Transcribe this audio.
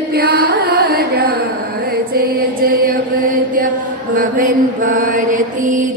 प्यारा। जय जय विद्या भवन भारती।